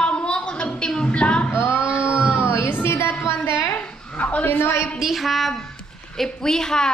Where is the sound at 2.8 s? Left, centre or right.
Left.